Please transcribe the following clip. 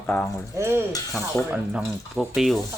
กลางเลย เออ ทางกกอันทางกกติ้ว